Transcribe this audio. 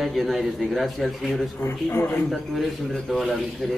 Llena eres de gracia, el Señor es contigo, bendita tú eres entre todas las mujeres.